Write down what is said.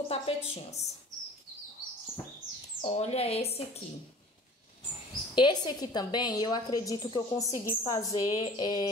Tapetinhos. Olha esse aqui. Esse aqui também, eu acredito que eu consegui fazer.